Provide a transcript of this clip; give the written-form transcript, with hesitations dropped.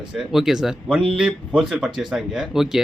Okay sir. Only wholesale purchase தான் இங்க. Okay.